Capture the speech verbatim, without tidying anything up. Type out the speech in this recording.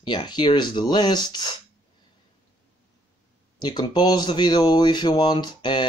Yeah, here is the list. You can pause the video if you want. And